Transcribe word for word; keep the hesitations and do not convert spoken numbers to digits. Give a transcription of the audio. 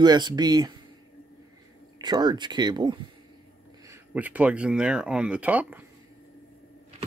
U S B charge cable, which plugs in there on the top.